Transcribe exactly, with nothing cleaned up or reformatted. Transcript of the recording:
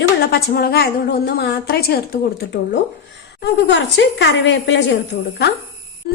എരിവുള്ള പച്ചമുളക് ആയതുകൊണ്ട് ഒന്ന് മാത്രമേ ചേർത്ത് കൊടുത്തിട്ടുള്ളൂ. നമുക്ക് കുറച്ച് കറിവേപ്പില ചേർത്ത് കൊടുക്കാം.